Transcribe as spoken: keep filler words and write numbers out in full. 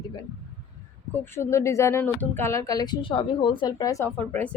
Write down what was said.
দিবেন। খুব সুন্দর ডিজাইনের নতুন কালার কালেকশন, সবই wholesale price, offer প্রাইসে।